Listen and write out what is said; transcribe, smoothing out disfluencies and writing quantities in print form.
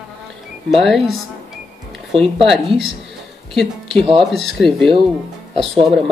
Mas foi em Paris que Hobbes escreveu a sua obra.